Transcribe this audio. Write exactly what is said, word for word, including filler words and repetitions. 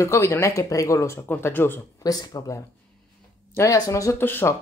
Il Covid non è che è pericoloso, è contagioso. Questo è il problema. Ragazzi, sono sotto shock.